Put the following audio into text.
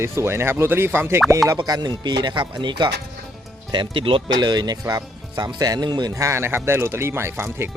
สวยๆนะครับโรตารี่ฟาร์มเทคนี่รับประกัน 1 ปีนะครับ อันนี้ก็ แถมติดรถไปเลยนะครับ 315,000นะครับ ได้โรตารี่ใหม่ฟาร์มเทค